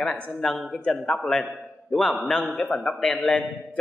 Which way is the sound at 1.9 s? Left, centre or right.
Centre.